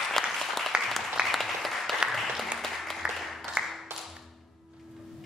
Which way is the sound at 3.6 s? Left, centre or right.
Right.